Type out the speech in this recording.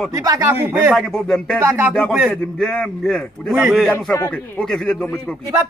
Li pa ka koupe. Mwen pa gen pwoblèm. Pèdi, m dakò pèdi, m gen, m gen. Ou te sa nou fè koke. Ok, vide dlo mwen ti koki. Li pa.